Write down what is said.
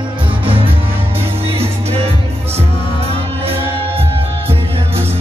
Indispensable.